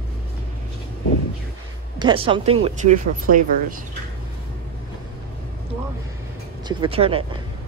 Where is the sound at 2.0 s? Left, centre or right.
Centre.